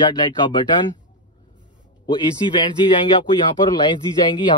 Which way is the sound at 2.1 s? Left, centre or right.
Centre.